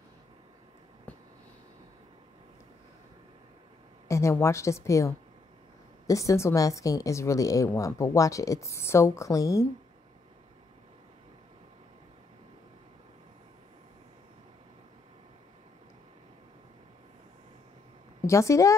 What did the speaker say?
And then watch this peel. This stencil masking is really A1, but watch it. It's so clean. You all see that?